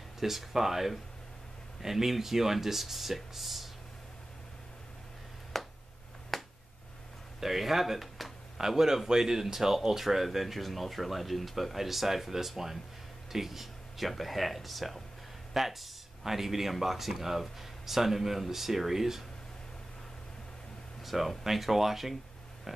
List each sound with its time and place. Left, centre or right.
0.2 s speech: centre
5.5 s a sound: centre
6.3 s finger snapping: centre
7.3 s speech: centre
8.5 s speech: centre
21.0 s a sound: centre
21.5 s speech: centre